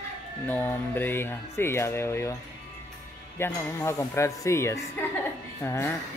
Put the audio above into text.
No, hombre, hija. Sí, ya veo yo. Ya no vamos a comprar sillas. Ajá.